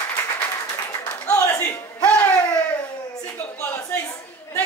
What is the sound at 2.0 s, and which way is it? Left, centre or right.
Music, centre.